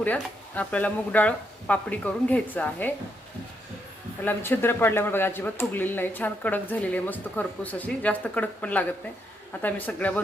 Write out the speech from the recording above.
पुऱ्यात आपल्याला मुगडाळ पापडी करून घ्यायचं आहे. त्याला मी छिद्र पडल्यामुळे बघा अजिबात फुगलेली नाही, छान कडक झालेली आहे, मस्त खरपूस अशी, जास्त कडक पण लागत नाही. आता मी सगळ्या.